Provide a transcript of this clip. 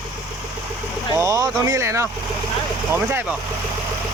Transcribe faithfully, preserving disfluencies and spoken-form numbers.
อ๋อ ตรงนี้แหละเนาะ อ๋อ ไม่ใช่เปล่า